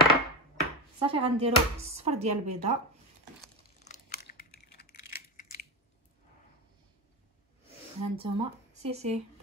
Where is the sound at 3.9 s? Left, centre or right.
Left.